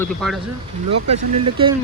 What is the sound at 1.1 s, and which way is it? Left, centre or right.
Speech, centre.